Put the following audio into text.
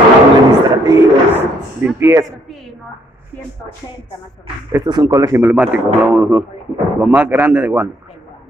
Administrativos, limpieza. Sí, unos 180 más o menos. Esto es un colegio emblemático, lo más grande de Huánuco.